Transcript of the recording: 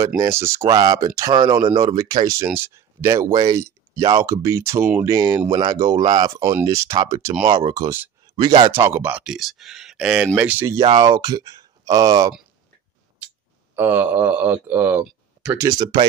Button and subscribe and turn on the notifications. That way y'all could be tuned in when I go live on this topic tomorrow, because we got to talk about this. And make sure y'all participate.